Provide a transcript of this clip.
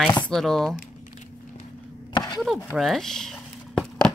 Nice little brush.